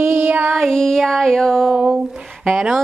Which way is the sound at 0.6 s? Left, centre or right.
Centre.